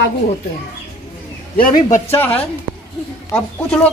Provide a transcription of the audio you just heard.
लागू होते हैं। ये अभी बच्चा है। अब कुछ लोग।